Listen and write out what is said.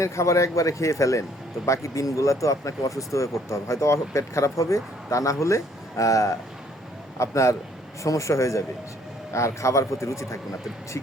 খাবার একবারে খেয়ে ফেলেন তো বাকি দিনগুলো তো আপনাকে অসুস্থ হয়ে পড়তে হবে, হয়তো পেট খারাপ হবে, তা না হলে আপনার সমস্যা হয়ে যাবে, আর খাবার প্রতি রুচি থাকবে না। তো ঠিক।